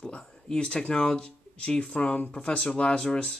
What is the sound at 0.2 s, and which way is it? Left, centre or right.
Speech, centre.